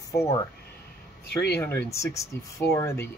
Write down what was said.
364, the